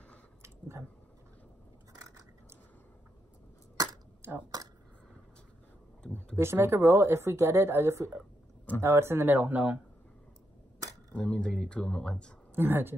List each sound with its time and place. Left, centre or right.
0.4 s chewing: right
3.7 s a sound: right
6.1 s speech: right
11.1 s speech: centre
12.5 s speech: right